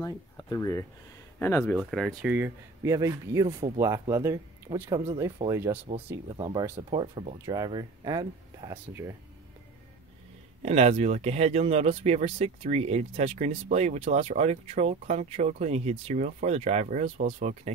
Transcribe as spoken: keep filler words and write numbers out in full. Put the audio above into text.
Light at the rear. And as we look at our interior, we have a beautiful black leather, which comes with a fully adjustable seat with lumbar support for both driver and passenger. And as we look ahead, you'll notice we have our six three eight inch touchscreen display, which allows for audio control, climate control, including heated steering wheel for the driver, as well as full connectivity.